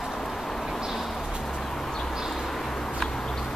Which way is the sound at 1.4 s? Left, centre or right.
Centre.